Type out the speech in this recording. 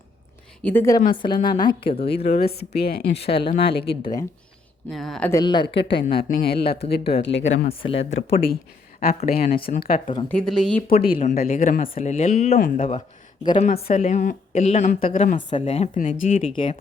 ಇದು ಗರಂ ಮಸಾಲೆ ನಾನು ಹಾಕ್ಯೋದು. ಇದ್ರ ರೆಸಿಪಿ ಇನ್ಶಾಲ್ಲ ನಾಳೆಗಿಡ್ರೆ ಅದೆಲ್ಲರೂ ಕೆಟ್ಟ ನೀವು ಎಲ್ಲತ್ತು ಗಿಡ್ರಲ್ಲಿ ಗರಂ ಮಸಾಲೆ ಅದ್ರ ಪುಡಿ ಆ ಕಡೆ ಏನಾಚನ ಕಟ್ಟರುಂಟು. ಇದ್ರಲ್ಲಿ ಈ ಪುಡಿಲುಂಡಲ್ಲಿ ಗರಂ ಮಸಾಲೆಯಲ್ಲಿ ಎಲ್ಲ ಉಂಡವ. ಗರಂ ಮಸಾಲೆ ಎಲ್ಲ ನಮ್ಮ ಗರಂ ಮಸಾಲೆ, ಪಿನ್ನೆ ಜೀರಿಗೆ.